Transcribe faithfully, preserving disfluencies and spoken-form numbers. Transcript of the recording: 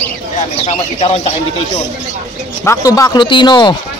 Ayan, may kasama si Charon tsaka invitation. Back to back Lutino.